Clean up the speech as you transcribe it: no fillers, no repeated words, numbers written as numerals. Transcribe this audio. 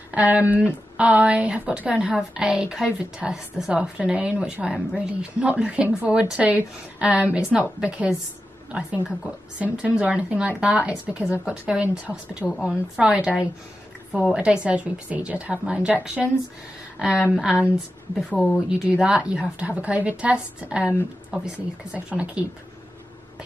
I have got to go and have a COVID test this afternoon, which I am really not looking forward to. It's not because I think I've got symptoms or anything like that, it's because I've got to go into hospital on Friday for a day surgery procedure to have my injections. And before you do that, you have to have a COVID test, obviously because they're trying to keep